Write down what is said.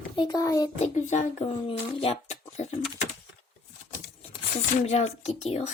Ve gayet de güzel görünüyor yaptıklarım. Sesim biraz gidiyor.